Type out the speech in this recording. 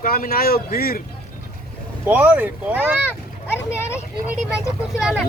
আমি নায়ক বীর। কর কর। আরে মেরে হিড়ি মাইছে কুচলা না।